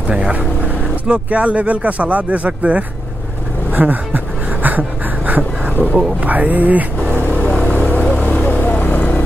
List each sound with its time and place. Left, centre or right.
1.0 s speech: right
4.6 s a sound: right
6.2 s speech: right
7.9 s vehicle: left
8.2 s vehicle: left